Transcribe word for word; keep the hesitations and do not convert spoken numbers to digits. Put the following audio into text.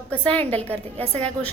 कसं हँडल करते, या सगळ्या गोष्टी.